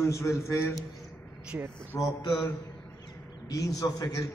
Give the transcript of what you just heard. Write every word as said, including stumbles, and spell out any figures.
Students Welfare, Proctor, Deans of Faculty.